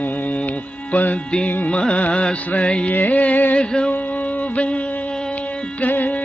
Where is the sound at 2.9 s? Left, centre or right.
Left.